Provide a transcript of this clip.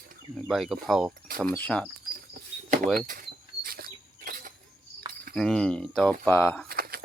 ใบกะเพราธรรมชาติ สวย นี่ตอป่า